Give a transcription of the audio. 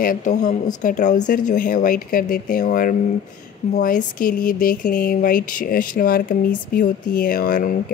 तो हम उसका ट्राउज़र जो है वाइट कर देते हैं। और बॉयज़ के लिए देख लें, वाइट शलवार कमीज़ भी होती है और उनके।